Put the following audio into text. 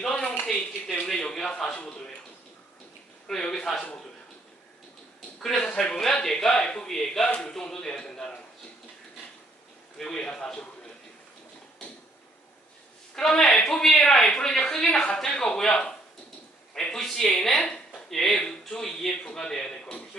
이런 형태에 있기 때문에 여기가 45도예요. 그리고 여기 45도예요. 그래서 잘 보면 얘가 FBA가 요 정도 돼야 된다는 거지. 그리고 얘가 45도여야 돼. 그러면 FBA랑 FCA 크기는 같을 거고요. FCA는 얘 루트 2F가 돼야 될 거겠죠.